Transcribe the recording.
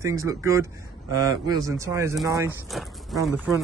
Things look good. Wheels and tyres are nice. Round the front.